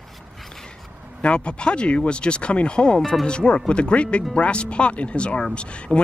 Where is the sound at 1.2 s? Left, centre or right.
Left.